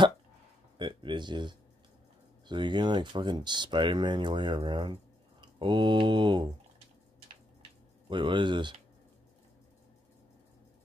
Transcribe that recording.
Bitches. So you can like fucking Spider-Man your way around? Oh. Wait, what is this?